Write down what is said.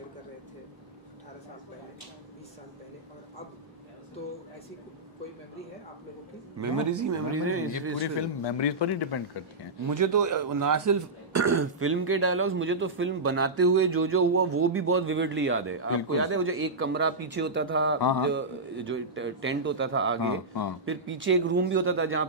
कर रहे थे 18 साल पहले, 20 साल पहले और अब, तो ऐसी कोई मेमोरी है आप लोगों की? मेमोरीज ही मेमोरीज है। ये पूरी फिल्म मेमोरीज पर ही डिपेंड करती है। मुझे तो ना सिर्फ फिल्म के डायलॉग्स, मुझे तो फिल्म बनाते हुए जो जो हुआ वो भी बहुत विविडली याद है। आपको याद है वो जो एक कमरा पीछे होता था, हाँ। जो टेंट होता था आगे, हाँ। फिर पीछे एक रूम भी होता था जहाँ।